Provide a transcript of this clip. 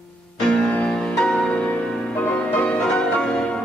(no speech)